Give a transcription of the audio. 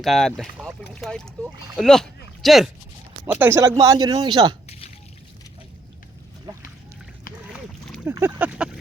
Kad. Alo, chair. Matang sa lagmaan yun nung isa.